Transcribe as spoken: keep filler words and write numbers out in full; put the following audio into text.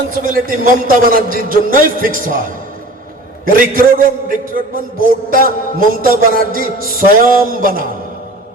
Responsibility Mamata ব্যানার্জির জন্যই fix হয়। রিক্রুটমেন্ট রিক্রুটমেন্ট বোর্ডটা মমতা ব্যানার্জি স্বয়ং বানান।